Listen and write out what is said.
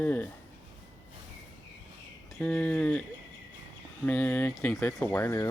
ที่ มีกิ่งสวยๆหรือ